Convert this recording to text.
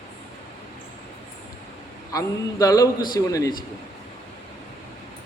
அந்த அளவுக்கு சிவனை நேசிக்கணும்.